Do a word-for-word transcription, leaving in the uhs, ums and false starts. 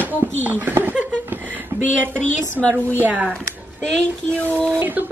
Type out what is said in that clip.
Cookie. Beatrice Maruya. Thank you! Ito.